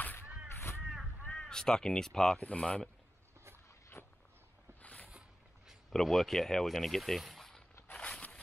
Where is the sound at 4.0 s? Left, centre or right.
Left.